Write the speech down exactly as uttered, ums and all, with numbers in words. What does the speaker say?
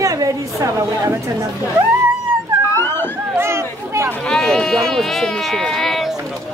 Abeeriisa abawe abatanaba.